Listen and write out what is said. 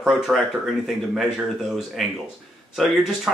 protractor or anything to measure those angles. So you're just trying